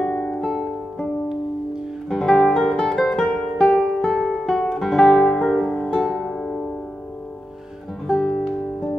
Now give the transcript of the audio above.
(no speech)